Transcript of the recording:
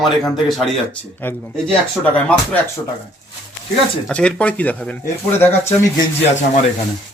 আমার এখান থেকে শাড়ি যাচ্ছে। একদম। এই যে 100 টাকায়, মাত্র 100 টাকায়, ঠিক আছে। আচ্ছা, এরপরে কি দেখাবেন? এরপরে দেখাচ্ছি আমি গেঞ্জি আছে আমার এখানে।